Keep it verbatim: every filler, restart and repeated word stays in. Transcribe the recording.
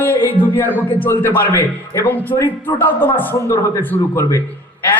এই দুনিয়ার বুকে চলতে পারবে এবং চরিত্রটাও তোমার সুন্দর হতে শুরু করবে।